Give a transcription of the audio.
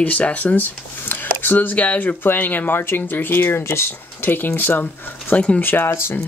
Assassins. So those guys were planning on marching through here and just taking some flanking shots and